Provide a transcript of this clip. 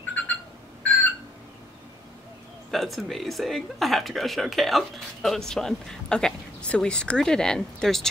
That's amazing. I have to go show Cam. That was fun. Okay, so we screwed it in. There's